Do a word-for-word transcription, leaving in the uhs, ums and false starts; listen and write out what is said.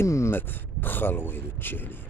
قمة التخلويض والتشاليب.